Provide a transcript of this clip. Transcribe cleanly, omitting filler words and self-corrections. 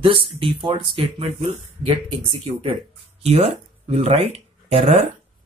This default statement will get executed. Here we'll write error.